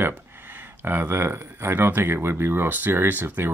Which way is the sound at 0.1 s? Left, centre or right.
Right.